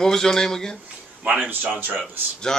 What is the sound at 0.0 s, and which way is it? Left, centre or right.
Speech, centre.